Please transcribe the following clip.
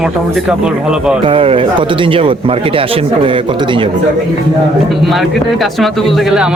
মোটামুটি কাপড় ভালো পাওয়া যায়। আপনার কতদিন যাবত মার্কেটে আসেন? কতদিন যাবত? মার্কেটের কাস্টমার তো বলতে গেলে।